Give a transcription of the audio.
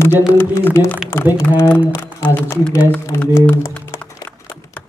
And gentlemen, please give a big hand as the chief guest unveils.